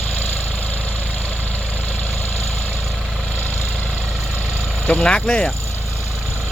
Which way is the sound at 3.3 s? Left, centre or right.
Left.